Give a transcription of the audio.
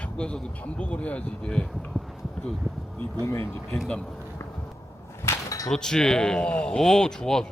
그래서 그 반복을 해야지 이게 그 네 몸에 이제 밴단 말이야. 그렇지. 오, 좋아.